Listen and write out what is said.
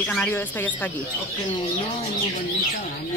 Canario este que está aquí. Porque no es muy bonito.